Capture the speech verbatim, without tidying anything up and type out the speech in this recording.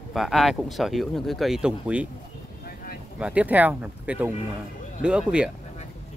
Và ai cũng sở hữu những cái cây tùng quý. Và tiếp theo là cây tùng nữa quý vị ạ.